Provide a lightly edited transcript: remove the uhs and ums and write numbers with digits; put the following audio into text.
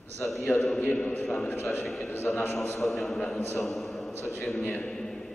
Zabija drugiego. Trwamy w czasie, kiedy za naszą wschodnią granicą codziennie